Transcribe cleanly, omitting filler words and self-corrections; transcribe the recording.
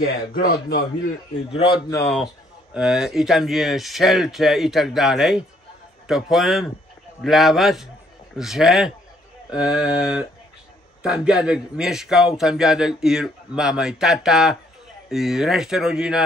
Grodno i tam gdzie Strzelce i tak dalej, to powiem dla was, że tam dziadek mieszkał, tam dziadek i mama i tata i reszta rodzina.